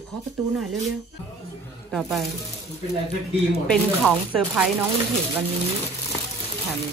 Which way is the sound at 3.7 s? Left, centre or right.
Centre.